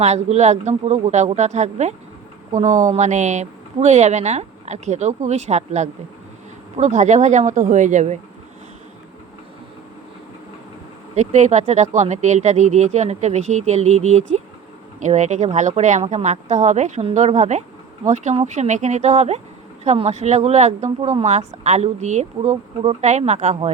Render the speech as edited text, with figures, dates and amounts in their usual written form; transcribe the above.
মাছগুলো একদম পুরো গোটা গোটা থাকবে, কোনো মানে পুড়ে যাবে না, আর খেতেও খুবই স্বাদ লাগবে, পুরো ভাজা ভাজা মতো হয়ে যাবে। দেখতেই পাচ্ছ, দেখো আমি তেলটা দিয়ে দিয়েছি, অনেকটা বেশিই তেল দিয়ে দিয়েছি। এবার এটাকে ভালো করে আমাকে মাখতে হবে, সুন্দরভাবে মশকে মশকে মেখে নিতে হবে। সব মশলাগুলো একদম পুরো মাছ আলু দিয়ে পুরোটাই মাখা হয়।